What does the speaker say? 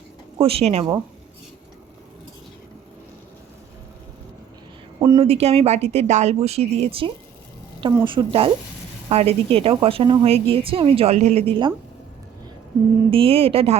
কষিয়ে নেব। অন্যদিকে আমি বাটিতে ডাল বসিয়ে দিয়েছি, এটা মসুর ডাল। আর এদিকে এটাও কষানো হয়ে গিয়েছে, আমি জল ঢেলে দিলাম, দিয়ে এটা।